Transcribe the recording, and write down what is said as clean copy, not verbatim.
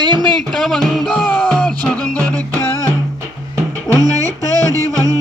மீட்ட வந்தார் சுகம் கொடுக்க, உன்னை தேடி.